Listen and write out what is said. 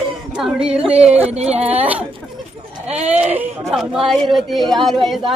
அப்படி இருந்து என்னைய அம்மா 26 வயசா.